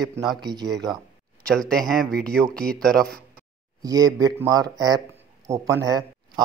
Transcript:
Skip ना कीजिएगा। चलते हैं वीडियो की तरफ। ये बिटमार ऐप ओपन है।